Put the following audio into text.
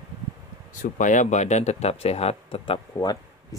Supaya badan tetap sehat, tetap kuat.